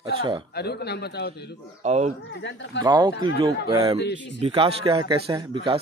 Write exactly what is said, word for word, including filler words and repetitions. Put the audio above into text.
अच्छा, और गांव की जो विकास क्या है, कैसा है विकास?